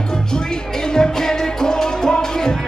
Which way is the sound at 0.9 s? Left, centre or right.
Left.